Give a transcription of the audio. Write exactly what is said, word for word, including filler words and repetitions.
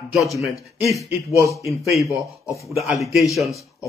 Judgment if it was in favor of the allegations of.